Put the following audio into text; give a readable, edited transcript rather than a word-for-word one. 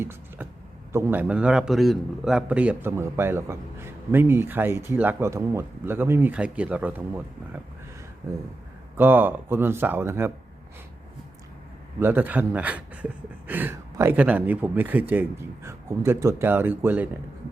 ตรงไหนมันราบรื่นราบเรียบเสมอไปหรอกครับ ไม่มีใครที่รักเราทั้งหมด แล้วก็ไม่มีใครเกลียดเราทั้งหมดนะครับ เออก็คนวันเสาร์นะครับ แล้วแต่ท่านนะ ไพ่ขนาดนี้ผมไม่เคยเจอจริงๆผมจะจดจารึกไว้เลยเนี่ย